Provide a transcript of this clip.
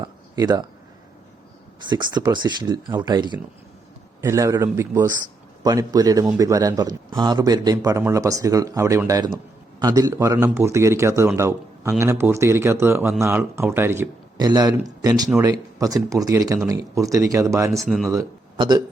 ഇതാ 6th പൊസിഷനിൽ ഔട്ടായിരിക്കുന്നു. എല്ലാവരോടും ബിഗ് ബോസ് പണിപ്പുരയുടെ മുമ്പിൽ വരാൻ പറഞ്ഞു. 6 പേരുടെയും പടമുള്ള പസിലുകൾ അവിടെ ഉണ്ടായിരുന്നു. അതിൽ ഒരെണ്ണം പൂർത്തീകരിക്കാത്തത് ഉണ്ടാവും. അങ്ങനെ പൂർത്തീകരിക്കാത്തത് വന്ന ആൾ ഔട്ടായിരിക്കും. എല്ലാവരും ടെൻഷനോടെ പസിൽ പൂർത്തീകരിക്കാൻ തുടങ്ങി. പൂർത്തീകരിക്കാതെ ബാലൻസ് നിന്നത് അത്.